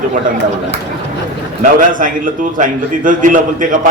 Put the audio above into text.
Button दाबलं. नवऱ्याला सांगितलं, तू सांगितलं तिथंच दिलं, पण ते का?